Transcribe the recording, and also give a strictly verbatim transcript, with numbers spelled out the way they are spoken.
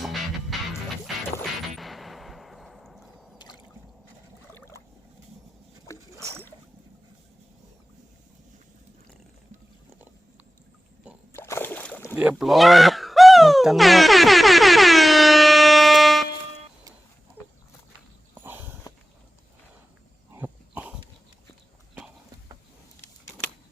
เรียบร้อยครับ จันน้อย